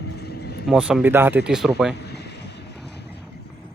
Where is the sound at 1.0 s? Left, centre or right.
Right.